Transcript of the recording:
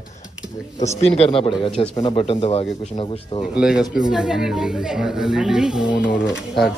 तो स्पिन करना पड़ेगा। अच्छा, इस पे ना बटन दबा के कुछ ना कुछ तो निकलेगा इस पे। LED phone और।